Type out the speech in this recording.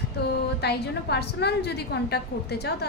তো তাই জন্য পার্সোনাল যদি কন্ট্যাক্ট করতে চাও।